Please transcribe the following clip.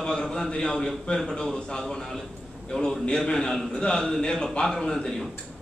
பார்க்குறப்ப தான் தெரியும் அவர் எப்பேற்பட்ட ஒரு சாதுவான ஆள், எவ்வளோ ஒரு நேர்மையான ஆளுன்றது. அது நேரில் பார்க்குறவங்க தான் தெரியும்.